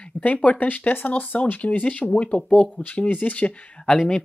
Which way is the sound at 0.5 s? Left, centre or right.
Left.